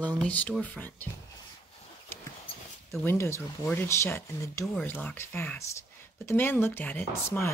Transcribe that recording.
Lonely storefront. The windows were boarded shut and the doors locked fast. But the man looked at it, smiled.